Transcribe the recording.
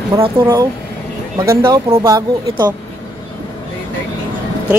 Barato ra oh. Maganda oh, pero bago ito. 330.